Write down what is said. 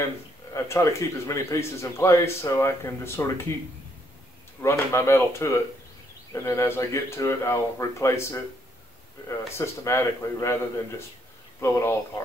And I try to keep as many pieces in place so I can just sort of keep running my metal to it, and then as I get to it, I'll replace it systematically rather than just blow it all apart.